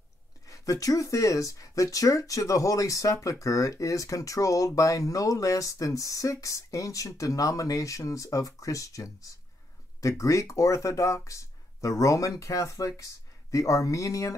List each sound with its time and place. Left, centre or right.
0.5 s speech: left